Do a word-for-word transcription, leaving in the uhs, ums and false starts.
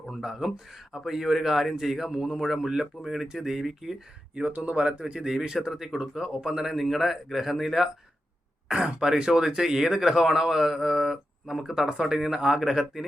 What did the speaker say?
ഉണ്ടാകും. അപ്പോൾ ഈ ഒരു കാര്യം ചെയ്യുക. മൂന്ന് മുഴം മുല്ലപ്പൂ മേടിച്ച് ദേവിക്ക് ഇരുപത്തൊന്ന് വലത്ത് വെച്ച് ദേവീക്ഷേത്രത്തിൽ കൊടുക്കുക. ഒപ്പം തന്നെ നിങ്ങളുടെ ഗ്രഹനില പരിശോധിച്ച് ഏത് ഗ്രഹമാണോ നമുക്ക് തടസ്സമായിട്ട് നിൽക്കുന്ന ആ ഗ്രഹത്തിന്.